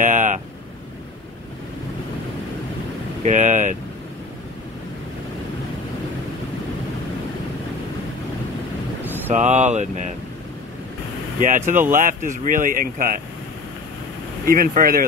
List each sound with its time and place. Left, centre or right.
0.0 s vehicle: right
3.2 s vehicle: right
9.3 s speech: right
11.4 s speech: right
14.4 s speech: right